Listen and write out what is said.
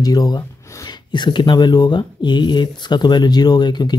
Zero होगा। इसका कितना वैल्यू होगा, ये इसका तो वैल्यू जीरो हो गया क्योंकि।